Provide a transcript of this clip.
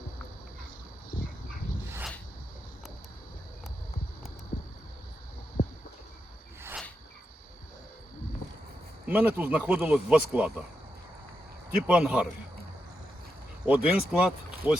У мене тут знаходилось два склада, типу ангари. Один склад, ось.